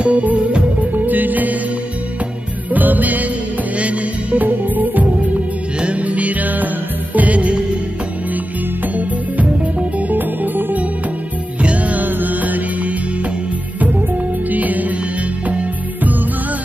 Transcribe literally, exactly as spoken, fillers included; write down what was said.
Tu li ba min tim bîra te dikim. Yarê tu ye.